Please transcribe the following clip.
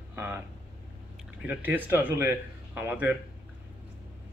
আর এটা টেস্টটা আসলে আমাদের।